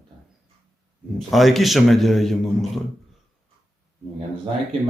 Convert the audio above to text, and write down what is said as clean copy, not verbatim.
А які ще медіа є в Новому Роздолі? Ну, я не знаю, які.